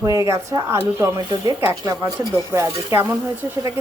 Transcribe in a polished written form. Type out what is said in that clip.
হয়ে গেছে আলু টমেটো দিয়ে ক্যাকলা মাছের দো পেঁয়াজি। কেমন হয়েছে সেটা।